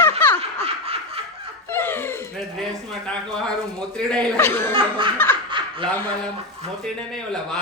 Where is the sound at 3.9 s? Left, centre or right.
Centre.